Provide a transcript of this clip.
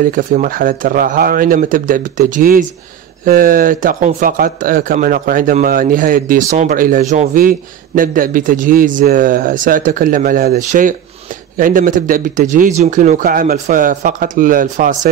في مرحلة الراحة. وعندما تبدأ بالتجهيز تقوم فقط كما نقول عندما نهاية ديسمبر إلى جونفي نبدأ بتجهيز، سأتكلم على هذا الشيء. عندما تبدأ بالتجهيز يمكنك عمل فقط الفاصل.